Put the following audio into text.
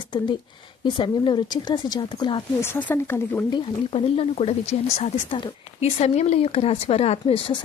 ఈ సమయంలో వృశ్చిక రాశి జాతకులు ఆత్మవిశ్వాసాన్ని కలిగి ఉండి అన్ని పనుల్లోనూ కూడా విజయాన్ని సాధిస్తారు. ఈ సమయంలో ఈ యొక్క రాశి వారు ఆత్మవిశ్వాసం.